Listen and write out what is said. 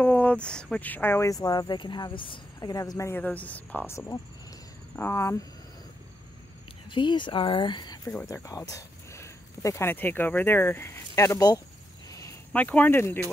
Golds, which I always love. I can have as many of those as possible. These are, I forget what they're called, but they kind of take over. They're edible. My corn didn't do